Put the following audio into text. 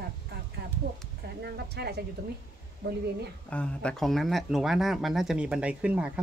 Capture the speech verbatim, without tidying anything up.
อ่าอ่าพวกอ่านางรับใช้อาจจะอยู่ตรงนี้ บริเวณเนี้ย อ่าแต่ของนั้นนะหนูว่าน่ามันน่าจะมีบันไดขึ้นมาข้าง